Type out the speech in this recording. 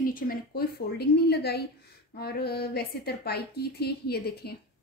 नीचे मैंने कोई फोल्डिंग नहीं लगाई और वैसे तरपाई की थी। ये देखें।